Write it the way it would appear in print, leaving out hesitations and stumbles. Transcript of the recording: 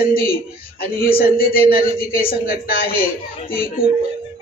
संधी आणि ही संधी देणारी जी काही संघटना आहे ती खूप.